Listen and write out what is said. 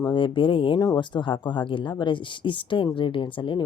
ಬೇರೆ ಏನೂ ವಸ್ತು ಹಾಕೋ ಹಾಗಿಲ್ಲ. ಬರೀ ಇಷ್ಟೇ ಇಂಗ್ರೀಡಿಯೆಂಟ್ಸಲ್ಲಿ ನೀವು.